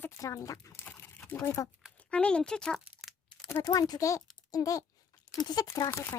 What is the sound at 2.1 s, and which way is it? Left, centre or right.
Speech, centre.